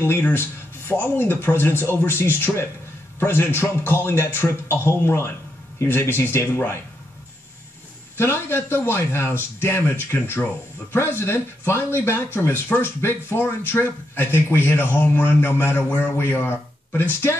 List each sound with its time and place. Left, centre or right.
0.0 s speech: left
8.2 s speech: left